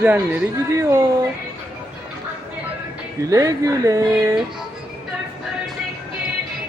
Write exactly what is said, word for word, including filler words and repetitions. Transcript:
Trenleri gidiyor. Güle güle.